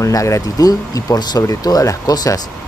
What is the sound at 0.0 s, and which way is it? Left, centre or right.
Speech, left.